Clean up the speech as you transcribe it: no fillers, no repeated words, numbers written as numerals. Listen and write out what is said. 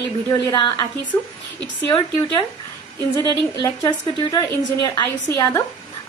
Video लिएर आएकी छु। It's your tutor, engineering लेक्चर्सको tutor engineer Ayushi Yadav.